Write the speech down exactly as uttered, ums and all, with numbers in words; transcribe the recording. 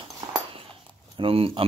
And I'm, I'm